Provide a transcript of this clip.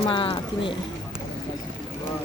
มากที่นี่